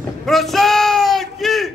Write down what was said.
Προσέχει!